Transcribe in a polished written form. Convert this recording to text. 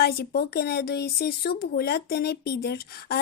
Поки не доїси суп, гуляти не підеш. А.